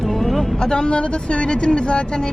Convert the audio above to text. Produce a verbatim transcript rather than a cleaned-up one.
Doğru. Adamlara da söyledin mi zaten.